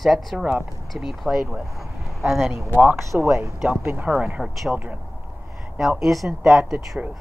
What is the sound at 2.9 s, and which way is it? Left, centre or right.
Speech, right.